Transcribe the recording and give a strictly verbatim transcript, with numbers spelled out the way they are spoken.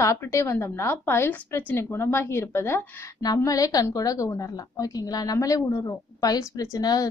சாப்பிட்டுட்டே வந்தோம்னா பைல்ஸ் பிரச்சனை குணமாகி இருப்பதை நம்மளே கண்கூட உணரலாம். ஓகேங்களா? நம்மளே உணர்றோம் பைல்ஸ் பிரச்சனை.